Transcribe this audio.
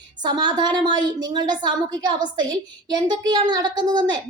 സമാധാനമായി നിങ്ങളുടെ സാമൂഹിക അവസ്ഥയിൽ എന്തൊക്കെയാണ് നടക്കുന്നതെന്ന്.